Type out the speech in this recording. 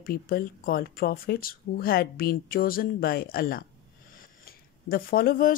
People called prophets who had been chosen by Allah. The followers